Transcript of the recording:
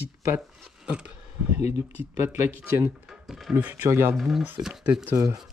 Petites pattes, hop, les deux petites pattes là qui tiennent le futur garde-boue, peut-être.